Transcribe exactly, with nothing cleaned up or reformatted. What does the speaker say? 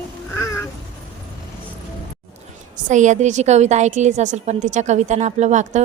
सह्याद्रीची कविता ऐकलीच असेल, पण तिच्या कवितांना आपलं भागतं.